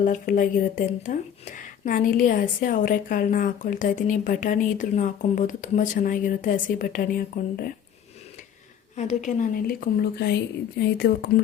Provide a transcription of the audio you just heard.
ಕಲರ್ಫುಲ್ಲಾಗಿರುತ್ತೆ ಅಂತ. ನಾನಿಲ್ಲಿ ಹಸಿ ಅವರೆಕಾಳನ್ನ ಹಾಕ್ಕೊಳ್ತಾ ಇದ್ದೀನಿ. ಬಟಾಣಿ ಇದ್ರೂ ಹಾಕ್ಕೊಬೋದು, ತುಂಬ ಚೆನ್ನಾಗಿರುತ್ತೆ ಹಸಿ ಬಟಾಣಿ ಹಾಕ್ಕೊಂಡ್ರೆ. ಅದಕ್ಕೆ ನಾನಿಲ್ಲಿ ಕುಂಬಳಕಾಯಿ, ಇದು.